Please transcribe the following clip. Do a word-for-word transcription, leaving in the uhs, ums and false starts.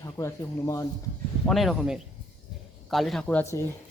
ঠাকুর আছে, হনুমান, অনেক রকমের কালী ঠাকুর আছে।